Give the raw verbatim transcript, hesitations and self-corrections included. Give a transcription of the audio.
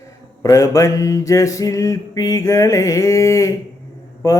പ്രപഞ്ചശില്പികളെ.